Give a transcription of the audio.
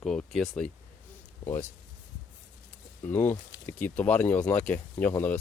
Кислий. Ось. Ну, такі товарні ознаки в нього на.